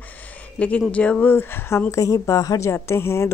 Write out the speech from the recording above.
लेकिन जब हम कहीं बाहर जाते हैं।